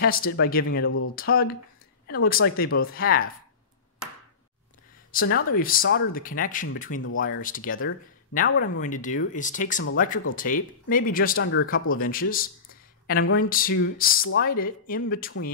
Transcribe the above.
Test it by giving it a little tug, and it looks like they both have. So now that we've soldered the connection between the wires together, now what I'm going to do is take some electrical tape, maybe just under a couple of inches, and I'm going to slide it in between.